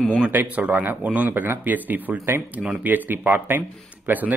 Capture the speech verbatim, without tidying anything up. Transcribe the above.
மூணு டைப் சொல்கிறாங்க. ஒன்று வந்து பார்த்தீங்கன்னா PhD full time, இன்னொன்று PhD part time, plus வந்து.